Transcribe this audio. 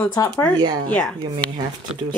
The top part? Yeah. Yeah. You may have to do.